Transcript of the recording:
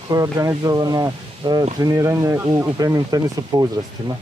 Je organizovana treniranje u premium tenisu po uzrastima.